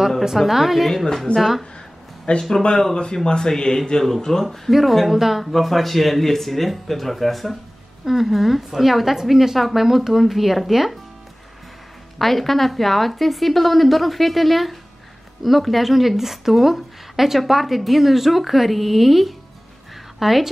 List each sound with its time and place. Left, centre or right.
0.2 s a woman's voice: centre
1.0 s speech: centre
2.3 s speech: left; by 11.0 s centre
12.2 s a woman's voice: centre